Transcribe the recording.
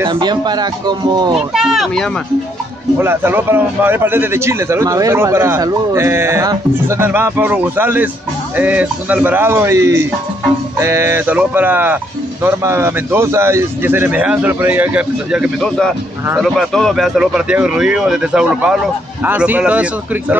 También para como, ¿cómo me llama? Hola, saludos para Mabel Valdés desde Chile, saludos, saludos Mabel Valdés, para saludos. Susana Albán, Pablo González, Susana Alvarado y saludos para Norma Mendoza, Yesenia Mejía, saludos para Yaque Mendoza, saludos para todos, vean, saludos para Tiago Rodrigo desde Sao Paulo. Ah, sí, todos esos suscriptores.